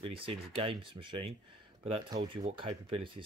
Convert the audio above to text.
Really seen as a games machine, but that told you what capabilities.